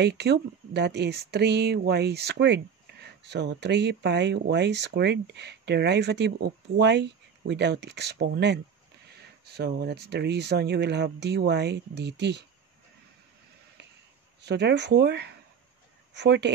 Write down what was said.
Cubed, that is 3y squared. So 3 pi y squared, derivative of y without exponent. So that's the reason you will have dy dt. So therefore, 48.